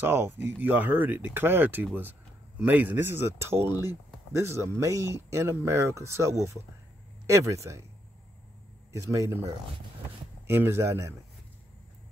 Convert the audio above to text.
Soft. You all heard it. The clarity was amazing. This is a made in America subwoofer. Everything is made in America. Image Dynamic.